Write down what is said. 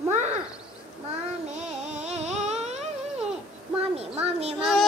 Mommy, mommy, mommy, mommy.